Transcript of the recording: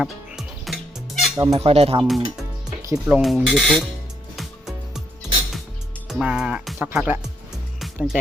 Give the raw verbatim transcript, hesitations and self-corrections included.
ก็ไม่ค่อยได้ทำคลิปลง YouTube มาสักพักแล้ว ตั้งแต่